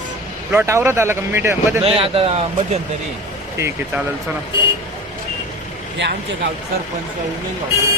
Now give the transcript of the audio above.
Plot आवरत आला का मीडियम मध्ये? नाही, आता मध्यंतरी. ठीक आहे, चालेल, चला. हे आमच्या गाव सरपंच उमेश भाऊ.